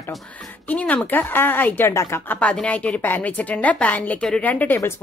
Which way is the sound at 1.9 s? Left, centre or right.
Left.